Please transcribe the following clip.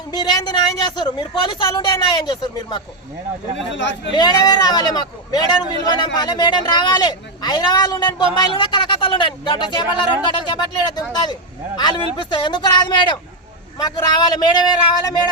మీరేంది న్యాయం చేస్తారు? మీరు పోలీసు వాళ్ళు ఉంటే న్యాయం చేస్తారు. మీరు మాకు మేడమే రావాలి. మాకు మేడం విలువనంపాలి, మేడం రావాలి. హైదరాబాద్ ఉండండి, బొంబాయిలో ఉండండి, కలకత్తాలో ఉండండి, గంట సేపట్లో 2 గంటల సేపట్లో ఈడ దిగుతుంది. వాళ్ళు పిలిపిస్తే ఎందుకు రాదు మేడం? మాకు రావాలి, మేడమే రావాలి, మేడం.